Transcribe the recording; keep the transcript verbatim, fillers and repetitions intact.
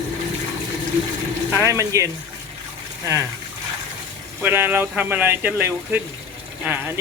ให้มันเย็น อ่า เวลาเราทำอะไรจะเร็วขึ้น อ่าอันนี้